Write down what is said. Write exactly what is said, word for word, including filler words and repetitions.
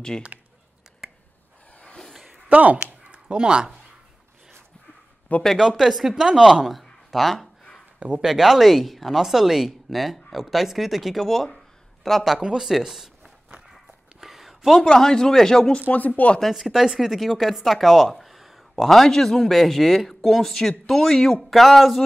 De. Então, vamos lá. Vou pegar o que está escrito na norma, tá? Eu vou pegar a lei, a nossa lei, né? É o que está escrito aqui que eu vou tratar com vocês. Vamos para o arranjo de Schlumberger, alguns pontos importantes que está escrito aqui que eu quero destacar, ó. O arranjo de Schlumberger constitui o caso